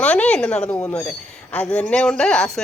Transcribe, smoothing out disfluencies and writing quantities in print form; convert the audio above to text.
കാണാനേ ഇല്ല നടന്നു പോകുന്നവരെ. അത് തന്നെ കൊണ്ട്.